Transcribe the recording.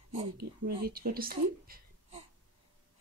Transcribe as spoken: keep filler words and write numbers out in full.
You're getting ready to go to sleep?